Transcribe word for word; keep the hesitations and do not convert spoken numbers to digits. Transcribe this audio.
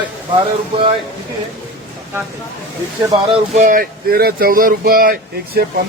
बारा रुपये, किती? एकशे बारा रुपये, तेरा चौदा रुपये, एकशे पंधरा.